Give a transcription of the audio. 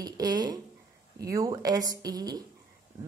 A U S E.